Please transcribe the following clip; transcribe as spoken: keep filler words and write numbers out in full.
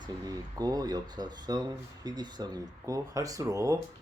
있고 역사성, 희귀성이 있고 할수록.